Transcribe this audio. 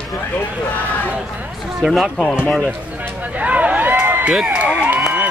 They're not calling them, are they? Good.